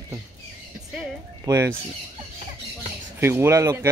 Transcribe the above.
Sí. Pues figura lo que